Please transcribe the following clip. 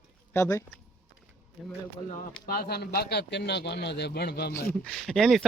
કા ભાઈ? પાછાને બાકાત કરી નાખવાનો છે ભણવામાં. એની.